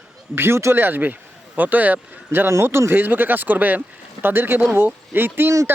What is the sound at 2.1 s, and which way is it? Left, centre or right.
A man's voice, right.